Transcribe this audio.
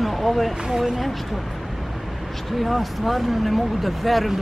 Ovo je nešto što ja stvarno ne mogu da verujem.